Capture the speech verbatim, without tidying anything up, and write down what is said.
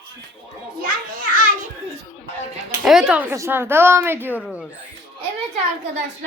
Yani alettir. Evet arkadaşlar, devam ediyoruz. Evet arkadaşlar.